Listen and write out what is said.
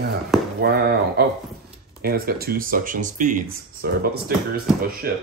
Yeah, wow. Oh, and it's got two suction speeds. Sorry about the stickers, it was shipped.